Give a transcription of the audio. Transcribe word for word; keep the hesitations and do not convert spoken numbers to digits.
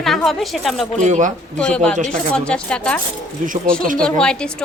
না হবে সেটা আমরা বলে দিব। তোয়োবা, দুইশো পঞ্চাশ টাকা। দুইশো পঞ্চাশ টাকা। দুশো পঞ্চাশ টাকা। সুন্দর হোয়াইট।